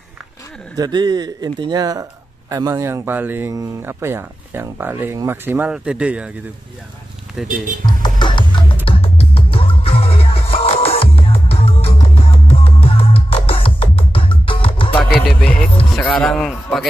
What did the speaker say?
Jadi intinya emang yang paling apa ya, yang paling maksimal TD ya gitu. Iya. TD. Pakai DBX, sekarang pakai.